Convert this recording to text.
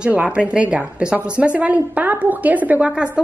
De lá pra entregar. O pessoal falou assim, mas você vai limpar por quê? Você pegou a casa tão